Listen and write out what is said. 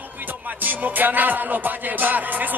Estúpido machismo que a nada los va a llevar. En su